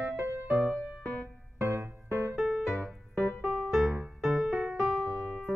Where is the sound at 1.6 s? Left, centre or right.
Right.